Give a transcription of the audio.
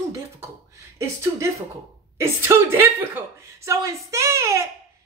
Too difficult. It's too difficult. It's too difficult. So instead,